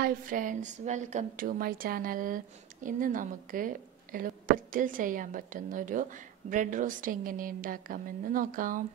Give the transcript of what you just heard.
Hi friends, welcome to my channel. ഇന്ന് നമുക്ക് എളുപ്പത്തിൽ ചെയ്യാൻ പറ്റുന്നൊരു ബ്രെഡ് റോസ്റ്റ് എങ്ങനെ ഉണ്ടാക്കാമെന്ന് നോക്കാം.